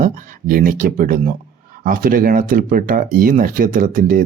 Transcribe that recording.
ഗണിക്കപ്പെടുന്നു. അസുരഗണത്തിൽപ്പെട്ട ഈ നക്ഷത്രത്തിന്റെ